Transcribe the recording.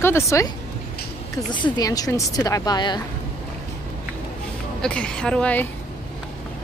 Go this way, because this is the entrance to the abaya. Okay, how do I...